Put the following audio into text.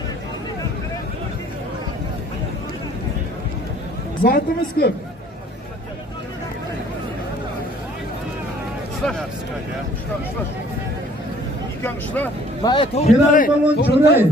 Zotimiz ko'p. Sherali polvon Jo'rayev.